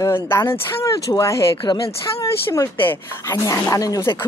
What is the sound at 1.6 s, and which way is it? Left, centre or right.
Speech, left.